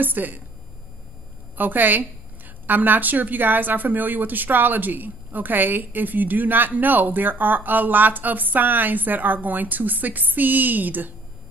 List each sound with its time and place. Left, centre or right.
0.0 s a woman's voice: right
1.6 s a woman's voice: right